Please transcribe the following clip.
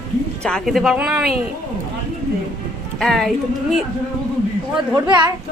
চা খেতে পারবো না আমি। এই তো তুমি তোমার ধরবে আর।